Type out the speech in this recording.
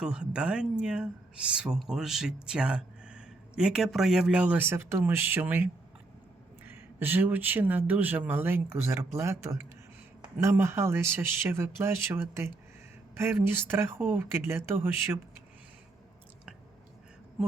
Вкладання свого життя, яке проявлялося в тому, що ми, живучи на дуже маленьку зарплату, намагалися ще виплачувати певні страховки для того, щоб